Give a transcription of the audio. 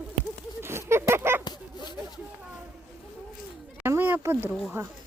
Це моя подруга.